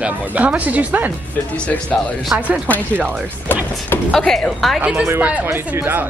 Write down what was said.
Have more back. How much did you spend? $56. I spent $22. What? Okay, I get to spy. Listen, listen,